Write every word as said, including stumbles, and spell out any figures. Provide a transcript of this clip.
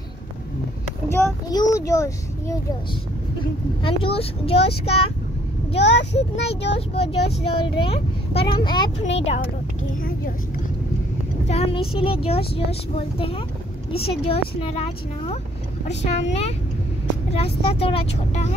जो यू जोश, यू जोश, हम जोश जोश का जोश इतना ही जोश वो जोश बोल रहे हैं, पर हम ऐप नहीं डाउनलोड किए हैं जोश का, तो हम इसीलिए जोश जोश बोलते हैं, जिससे जोश नाराज ना हो। और सामने रास्ता थोड़ा छोटा है।